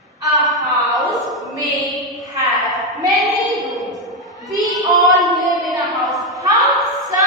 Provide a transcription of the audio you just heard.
A house may have many rooms. We all live in a house. How